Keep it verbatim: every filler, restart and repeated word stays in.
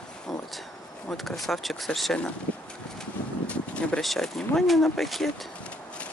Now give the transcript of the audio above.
Вот. Вот красавчик совершенно не обращает внимания на пакет.